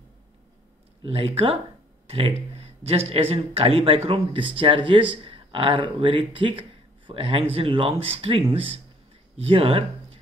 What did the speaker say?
Like a thread. Just as in Kali bichrome, discharges are very thick, hangs in long strings. Here,